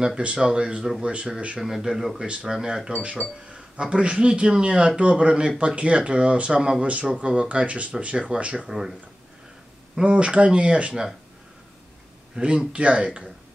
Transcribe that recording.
Написала из другой совершенно далекой страны о том, что «а пришлите мне отобранный пакет самого высокого качества всех ваших роликов». Ну уж, конечно, лентяйка.